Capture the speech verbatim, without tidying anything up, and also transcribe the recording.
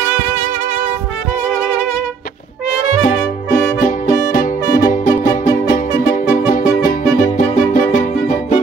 (no speech)